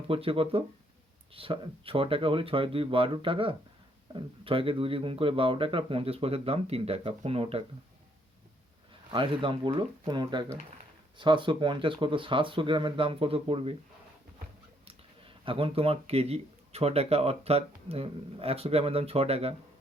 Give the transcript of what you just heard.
পড়ছে কত? 6 টাকা হলে 6 2 12 টাকা, 6কে 2 দিয়ে গুণ করে 12 টাকা, 50 পয়সার দাম 3 টাকা, 15 টাকা। 250 দাম পড়লো 15 টাকা। 750 কত? 700 গ্রামের দাম কত পড়বে? এখন তোমার কেজি 6 টাকা, অর্থাৎ 100 গ্রামের দাম 6 টাকা।